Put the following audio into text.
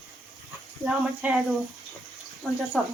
เรามาแชร์ดู มันจะสด